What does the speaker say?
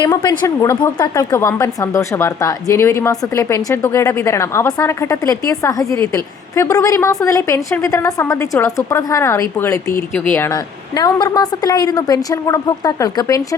ക്ഷേമ പെൻഷൻ ഗുണഭോക്താക്കൾക്ക് വമ്പൻ സന്തോഷ വാർത്ത. ജനുവരി മാസത്തിലെ പെൻഷൻ തുകയുടെ വിതരണം അവസാന ഘട്ടത്തിലെത്തിയ സാഹചര്യത്തിൽ ഫെബ്രുവരി മാസത്തിലെ പെൻഷൻ വിതരണം സംബന്ധിച്ചുള്ള സുപ്രധാന അറിയിപ്പുകൾ എത്തിയിരിക്കുകയാണ്. നവംബർ മാസത്തിലായിരുന്നു പെൻഷൻ ഗുണഭോക്താക്കൾക്ക് പെൻഷൻ